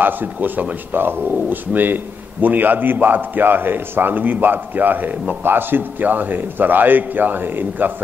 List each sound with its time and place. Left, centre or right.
0.0 s a man's voice: right